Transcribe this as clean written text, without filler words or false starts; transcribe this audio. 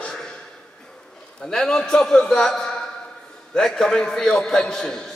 And then on top of that, they're coming for your pensions.